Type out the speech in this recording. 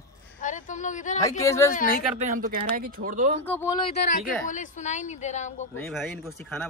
अरे तुम लोग इधर भाई केस वेस नहीं करते, हम तो कह रहे हैं कि छोड़ दो। उनको बोलो इधर आके बोले, सुनाई नहीं दे रहा हमको। नहीं भाई, इनको सिखाना।